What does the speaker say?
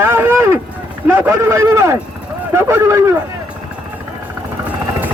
এই, নৌকা ডুবাই দিবাই, নৌকা ডুবাই দিবাই।